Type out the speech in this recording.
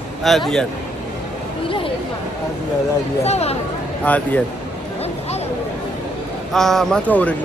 Aad iyo aad. Ilaahay ilmaha. Aad iyo aad, aad iyo aad, aad iyo aad. Maanta waa wareegnay.